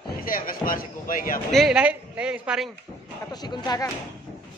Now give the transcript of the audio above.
Isa yung kaspar si Kubay gyapon. Di, lahi, lahi ang sparring. Kato si Gonzaga.